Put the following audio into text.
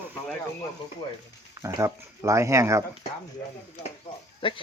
นะครับ หลายแฮงครับ